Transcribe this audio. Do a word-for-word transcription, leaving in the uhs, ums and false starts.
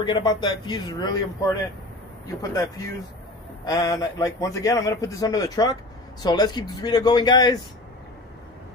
Forget about that fuse, is really important. You put that fuse, and like once again, I'm gonna put this under the truck. So let's keep this video going, guys.